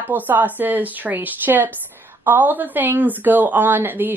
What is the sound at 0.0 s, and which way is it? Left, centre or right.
Speech, right.